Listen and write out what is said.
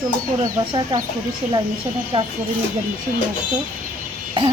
পরের বাসায় কাজ করি, সেলাই মেশিনের কাজ করি, নিজের মেশিন নষ্ট।